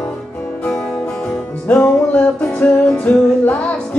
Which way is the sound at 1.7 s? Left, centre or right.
Left.